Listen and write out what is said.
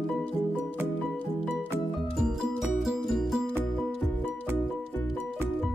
(no speech)